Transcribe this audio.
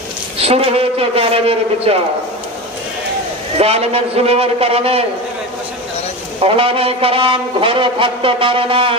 শুরু হয়েছে জালেমের বিচার। জালেমের জুলুমের কারণে ওলামায়ে কেরাম ঘরে থাকতে পারে না।